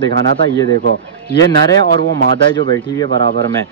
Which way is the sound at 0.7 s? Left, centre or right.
Right.